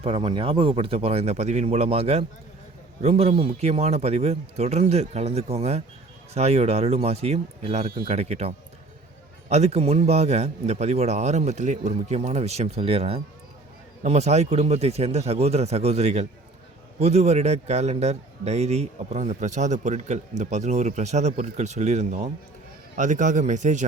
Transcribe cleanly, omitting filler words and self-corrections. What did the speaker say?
இப்போ நம்ம ஞாபகப்படுத்த போகிறோம் இந்த பதிவின் மூலமாக. ரொம்ப ரொம்ப முக்கியமான பதிவு, தொடர்ந்து கலந்துக்கோங்க. சாயோட அருளும் ஆசியும் எல்லாருக்கும் கிடைக்கட்டும். அதுக்கு முன்பாக இந்த பதிவோட ஆரம்பத்திலே ஒரு முக்கியமான விஷயம் சொல்லிடுறேன். நம்ம சாய் குடும்பத்தை சேர்ந்த சகோதர சகோதரிகள் புது வருட கேலண்டர், டைரி, அப்புறம் இந்த பிரசாத பொருட்கள், இந்த 11 பிரசாத பொருட்கள் சொல்லியிருந்தோம். அதுக்காக மெசேஜ்.